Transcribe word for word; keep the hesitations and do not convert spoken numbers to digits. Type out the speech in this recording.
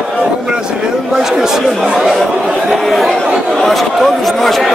O brasileiro não vai esquecer nunca, né? Porque acho que todos nós que